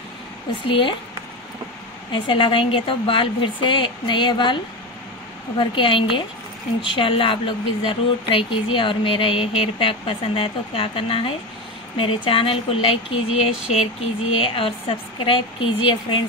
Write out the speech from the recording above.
इसलिए ऐसे लगाएंगे तो बाल फिर से नए बाल उभर के आएंगे। इंशाल्लाह आप लोग भी ज़रूर ट्राई कीजिए। और मेरा ये हेयर पैक पसंद आए तो क्या करना है, मेरे चैनल को लाइक कीजिए, शेयर कीजिए और सब्सक्राइब कीजिए फ्रेंड्स।